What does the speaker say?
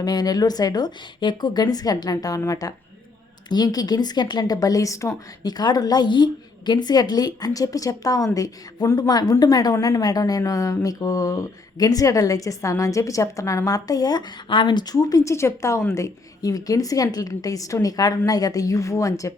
మేము నెల్లూరు సైడు ఎక్కువ గనిసిగడ్డలు అంటాం అనమాట. ఈమెకి గెనిసిగడ్డలు అంటే భలే ఇష్టం. నీ కాడుల్లా ఈ గెనిసిగడ్డలి అని చెప్పి చెప్తా ఉంది. ఉండు మేడం, ఉండండి మేడం, నేను మీకు గెనిసిగడ్డలు తెచ్చిస్తాను అని చెప్పి చెప్తున్నాను. మా అత్తయ్య ఆమెను చూపించి చెప్తా ఉంది, ఇవి గెనిసిగడ్డలు అంటే ఇష్టం, నీ కాడ ఉన్నాయి కదా ఇవ్వు అని చెప్పి.